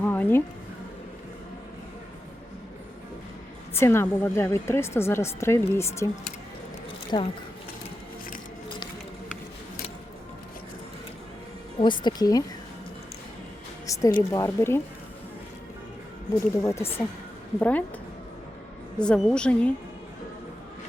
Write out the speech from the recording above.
Гані. Ціна була 9300, зараз 3200. Так. Ось такі в стилі Барбері. Буду дивитися бренд. Завужені.